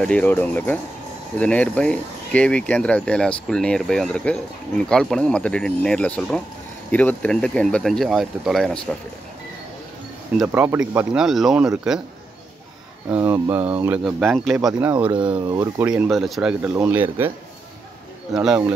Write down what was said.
அடி ரோடு உங்களுக்கு. இது nearby KV Kendriya Vidyalaya school nearby வந்திருக்கு. நீங்கள் கால் பண்ணுங்கள், மற்ற டீட்டெயில் நேரில் சொல்கிறோம். 22க்கு 85, 1900 ஸ்கொயர் ஃபீட். இந்த ப்ராப்பர்ட்டிக்கு பார்த்தீங்கன்னா லோன் இருக்குது. உங்களுக்கு பேங்க்லேயே பார்த்தீங்கன்னா ஒரு 1,80,00,000 ரூபா கிட்ட லோன்லேயே இருக்குது. அதனால் உங்களுக்கு.